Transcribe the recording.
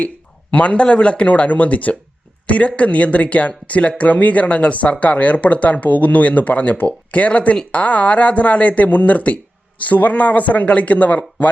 മണ്ഡലവിളക്കിനോടനുബന്ധിച്ച് തിരക്ക് നിയന്ത്രിക്കാൻ ചില ക്രമീകരണങ്ങൾ സർക്കാർ ഏർപ്പെടുത്താൻ പോകുന്നു എന്ന് പറഞ്ഞപ്പോൾ കേരളത്തിൽ ആ ആരാധനാലയത്തെ മുൻനിർത്തി സുവർണാവസരം കളിക്കുന്നവർ.